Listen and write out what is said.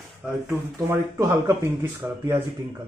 একটু তোমার একটু হালকা পিঙ্কিশ কালার, পেঁয়াজি পিঙ্ক কালার।